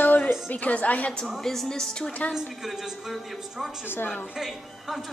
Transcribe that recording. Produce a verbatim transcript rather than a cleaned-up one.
Because I had some business to attend. We could have just cleared the obstruction, So. but hey, I'm just.